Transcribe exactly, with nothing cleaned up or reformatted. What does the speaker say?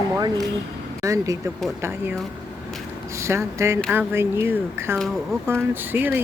Morning. Nandito po tayo sa tenth Avenue, Caloocan City.